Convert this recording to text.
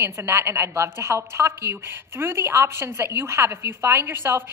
In that, and I'd love to help talk you through the options that you have if you find yourself